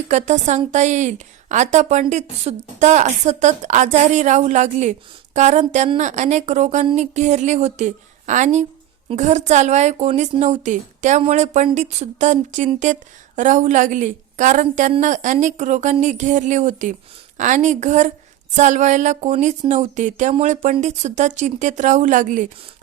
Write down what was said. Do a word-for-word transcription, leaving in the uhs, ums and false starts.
कथा सांगता येईल. आता पंडित सुद्धा सतत आजारी राहू लागले, कारण त्यांना अनेक रोगांनी घेरले होते आणि घर चालवाय कोणीच नव्हते. त्यामुळे पंडित सुद्धा चिंतेत राहू लागले, कारण त्यांना अनेक रोगांनी घेरले होते आणि घर चालवायला कोणीच नव्हते. त्यामुळे पंडित सुद्धा चिंतेत राहू लागले.